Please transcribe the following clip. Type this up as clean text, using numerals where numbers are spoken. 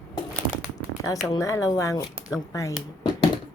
เราสองหน้าเราวางลงไป